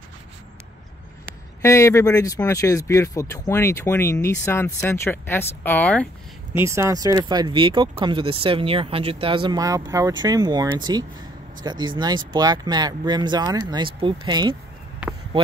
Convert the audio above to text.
Hey everybody, I just want to show you this beautiful 2020 Nissan Sentra SR. Nissan certified vehicle, comes with a 7-year, 100,000 mile powertrain warranty. It's got these nice black matte rims on it, nice blue paint.